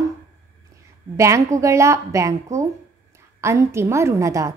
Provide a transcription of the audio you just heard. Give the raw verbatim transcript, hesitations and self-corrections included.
ಬ್ಯಾಂಕುಗಳ ಬ್ಯಾಂಕು, ಅಂತಿಮ ಋಣದಾತ.